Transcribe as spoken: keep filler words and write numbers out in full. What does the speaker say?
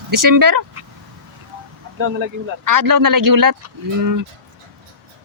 December? Adlaw na lagi hulat. Adlaw na lagi hulat. Mm.